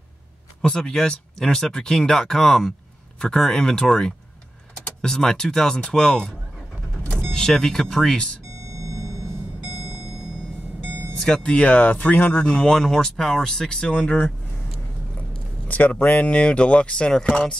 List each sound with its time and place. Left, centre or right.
0.6 s speech: centre
8.6 s vehicle: right
11.1 s speech: centre; by 12.4 s left
12.4 s speech: centre
15.7 s speech: left